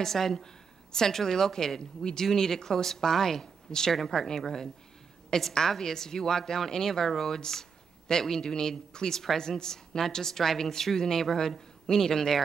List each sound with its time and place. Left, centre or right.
0.0 s a woman's voice: centre